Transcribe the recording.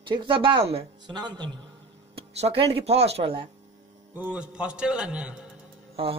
ठीक तो बा में। सुनाओ न तनी। सेकंड की फर्स्ट वाला? वो फर्स्टे वाला ना। हाँ।